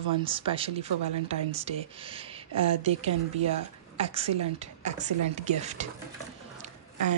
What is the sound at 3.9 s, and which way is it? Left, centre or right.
Speech, centre.